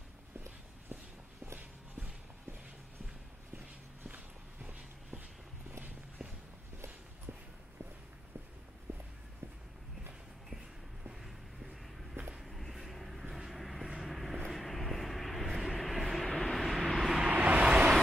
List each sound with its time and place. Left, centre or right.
1.6 s a sound: right
3.5 s walk: right
7.3 s walk: right
8.9 s walk: right
11.2 s a sound: centre
12.3 s vehicle: centre
17.3 s vehicle: right